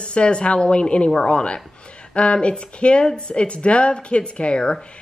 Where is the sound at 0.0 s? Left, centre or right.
Left.